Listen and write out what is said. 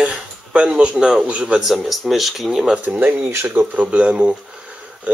Pen można używać zamiast myszki, nie ma w tym najmniejszego problemu.